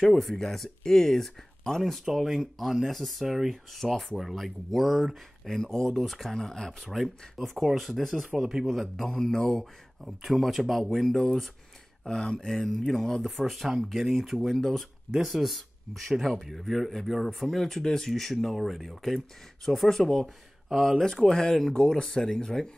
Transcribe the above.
Share with you guys is uninstalling unnecessary software like Word and all those kind of apps, right? Of course, this is for the people that don't know too much about Windows, and you know, the first time getting into Windows, this should help you. If you're familiar to this, you should know already, okay? So first of all, let's go ahead and go to settings, right?